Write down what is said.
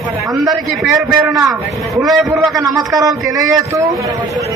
అందరికీ పేరు పేరున హృదయపూర్వక నమస్కారాలు తెలియజేస్తూ.